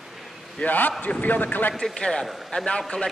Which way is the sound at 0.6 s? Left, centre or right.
Left.